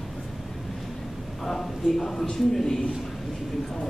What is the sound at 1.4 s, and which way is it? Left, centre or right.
Speech, centre.